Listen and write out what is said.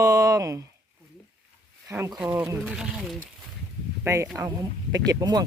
อง ข้ามคลอง ไปเก็บมะม่วง